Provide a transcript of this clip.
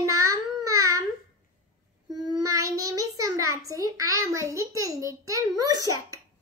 Ma'am. My name is Samrat Sarin. I am a little, little Mushak.